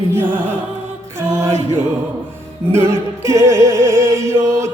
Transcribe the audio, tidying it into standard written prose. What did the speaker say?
연약하여 늘 깨어.